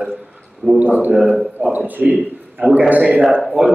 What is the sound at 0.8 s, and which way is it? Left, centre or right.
A man's voice, right.